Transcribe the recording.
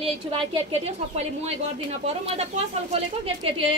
छु भए केटकेटी सबैले मै गरिदिन पर्यो। मैले त पसल खोलेको केटकेटी।